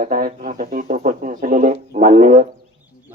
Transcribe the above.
कार्यक्रमासाठी इथे उपस्थित असलेले मान्यवर.